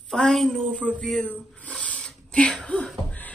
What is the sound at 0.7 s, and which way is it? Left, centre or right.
Speech, centre.